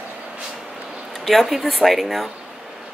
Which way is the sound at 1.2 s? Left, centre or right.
Centre.